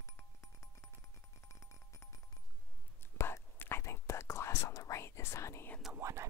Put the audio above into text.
But I think the glass on the right is honey, and the one I'm